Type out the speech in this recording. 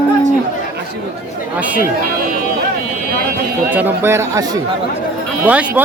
80, 95 আর 80। বয়স?